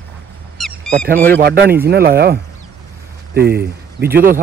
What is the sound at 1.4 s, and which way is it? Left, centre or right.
Speech, right.